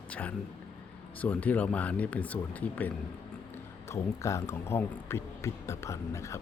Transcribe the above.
ชั้น ส่วนที่เรามานี่เป็นส่วนที่เป็น โถงกลางของห้องพิพิธภัณฑ์นะครับ